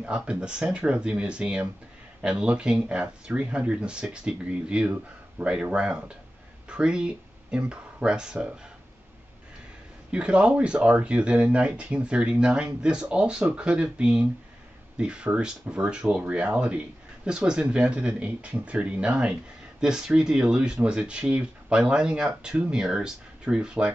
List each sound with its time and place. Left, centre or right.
0.0 s speech: centre
10.1 s speech: centre